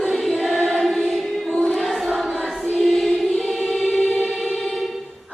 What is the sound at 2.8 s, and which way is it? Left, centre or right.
Choir, centre.